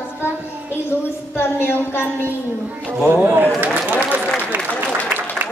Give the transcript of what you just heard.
E luz para meu caminho. Oh.